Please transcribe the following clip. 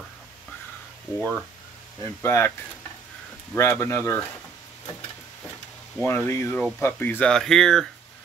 Or, in fact, grab another one of these little puppies out here.